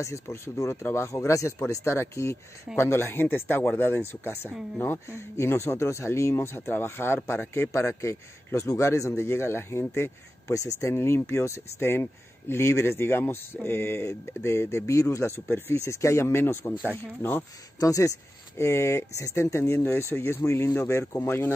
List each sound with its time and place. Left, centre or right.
0.0 s speech: left
5.1 s speech: left
17.7 s speech: left